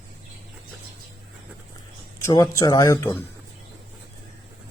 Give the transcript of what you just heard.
চৌবাচ্চার আয়তন।